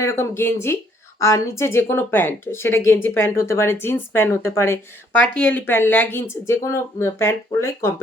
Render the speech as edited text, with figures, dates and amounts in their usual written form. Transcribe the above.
এরকম গেঞ্জি আর নিচে যে কোনো প্যান্ট, সেটা গেঞ্জি প্যান্ট হতে পারে, জিন্স প্যান্ট হতে পারে, পাটিয়ালি প্যান্ট, লেগিংস, যে কোনো প্যান্ট পরলেই।